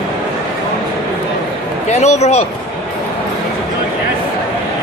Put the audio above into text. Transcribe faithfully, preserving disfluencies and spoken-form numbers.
Get an overhook.